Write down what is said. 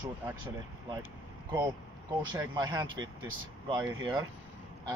Should actually like go shake my hand with this guy here.